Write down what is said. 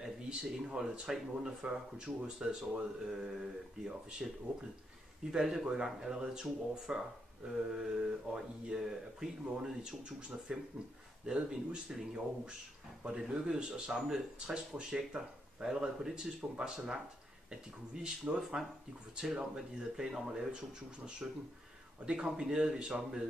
At vise indholdet 3 måneder før Kulturhovedstadsåret bliver officielt åbnet. Vi valgte at gå i gang allerede 2 år før, og i april måned i 2015 lavede vi en udstilling i Aarhus, hvor det lykkedes at samle 60 projekter, der allerede på det tidspunkt var så langt, at de kunne vise noget frem, de kunne fortælle om, hvad de havde planer om at lave i 2017. Og det kombinerede vi så med